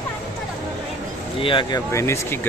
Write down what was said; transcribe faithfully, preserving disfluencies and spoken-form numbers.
ये आ गया वेनिस की।